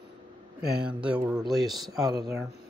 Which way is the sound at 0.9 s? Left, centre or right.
Centre.